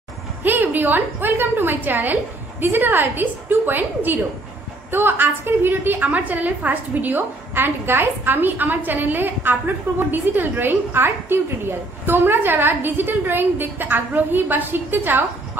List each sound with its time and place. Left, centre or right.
0.4 s a woman's voice: right